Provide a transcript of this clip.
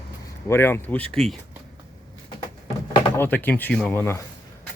Варіант вузький. Отаким чином вона.